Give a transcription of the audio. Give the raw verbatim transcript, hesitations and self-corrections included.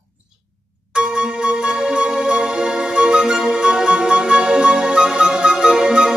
(no speech)